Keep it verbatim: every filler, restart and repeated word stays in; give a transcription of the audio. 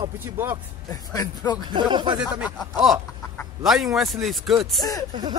Pitbox. Eu vou fazer também. Ó, lá em Wesley Cuts.